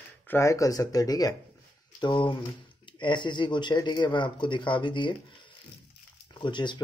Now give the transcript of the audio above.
Try कर सकते हैं, ठीक है। तो ऐसी सी कुछ है, ठीक है, मैं आपको दिखा भी दिए कुछ इस।